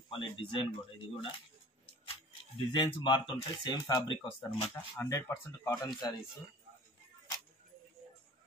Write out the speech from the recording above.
మళ్ళీ డిజైన్ కూడా, ఇది కూడా డిజైన్స్ మారుతుంటాయి, సేమ్ ఫ్యాబ్రిక్ వస్తుంది అనమాట. 100% కాటన్ శారీస్.